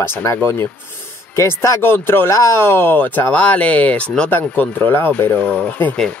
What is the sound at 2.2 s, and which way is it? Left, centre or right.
Speech, left.